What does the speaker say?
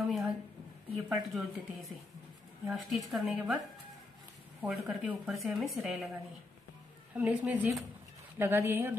हम यहाँ ये पार्ट जोड़ देते हैं इसे। यहाँ स्टिच करने के बाद फोल्ड करके ऊपर से हमें सिलाई लगानी है। हमने इसमें जिप लगा दी है।